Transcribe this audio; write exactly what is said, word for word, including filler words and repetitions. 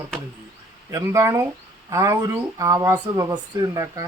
ചെയ്യും. എന്താണോ ആ ഒരു ആവാസ വ്യവസ്ഥ ഉണ്ടാക്കാൻ.